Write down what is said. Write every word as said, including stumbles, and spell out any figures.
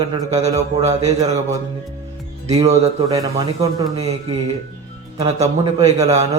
మణికంఠుడి కథలో కూడా అదే జరగబోతుంది. ధీరోదత్తుడైన మణికంఠునికి తన తమ్మునిపై గల అను.